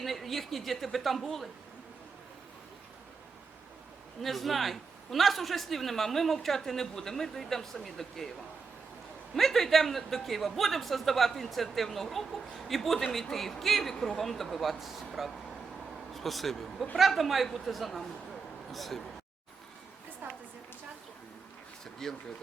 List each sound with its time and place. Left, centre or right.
0.0 s a man's voice: centre
4.2 s a man's voice: centre
9.3 s a man's voice: centre
20.2 s a sound: right
22.0 s speech: centre